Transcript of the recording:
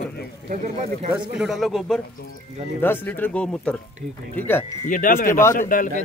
10 kilo डालो गोबर, 10 litre गोमूत्र, ठीक है। ये डाल उसके बाद।